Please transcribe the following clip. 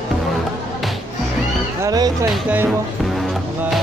Are, 30 mo. Mga